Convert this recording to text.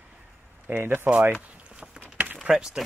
And if I perhaps dig